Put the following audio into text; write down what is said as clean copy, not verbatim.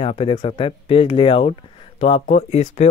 यहाँ पे देख सकते हैं पेज लेआउट, तो आपको इस पे।